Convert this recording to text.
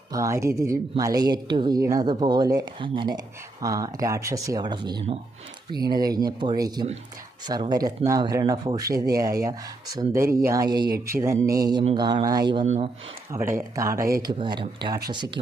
പാരിതിൽ മലയേറ്റു വീണതുപോലെ അങ്ങനെ ആ രാക്ഷസി അവിടെ വീണു. വീണ് കഴിഞ്ഞപ്പോഴേക്കും സർവരത്നാഭരണഭൂഷിതയായ സുന്ദരിയായ യക്ഷി തന്നെയും കാണായി വന്നു. അവിടെ താടകയ്ക്ക് പകരം രാക്ഷസിക്ക്.